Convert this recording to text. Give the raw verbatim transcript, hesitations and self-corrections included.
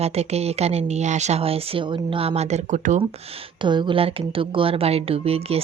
থেকে এখানে নিয়ে আসা হয়েছে অন্য আমাদের কুটুম। তো ওইগুলার কিন্তু ঘর বাড়ি ডুবে গিয়েছে।